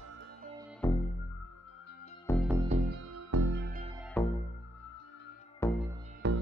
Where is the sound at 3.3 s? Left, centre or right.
Right.